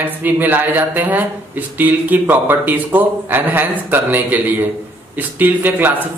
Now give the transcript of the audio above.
भी मिलाए जाते हैं स्टील की प्रॉपर्टीज को एनहेंस करने के लिए। स्टील के।